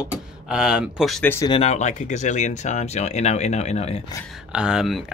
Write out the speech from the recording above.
Push this in and out like a gazillion times, you know, in, out, in, out, in, out, here.